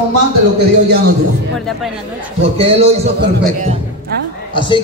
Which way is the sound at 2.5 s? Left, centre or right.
Centre.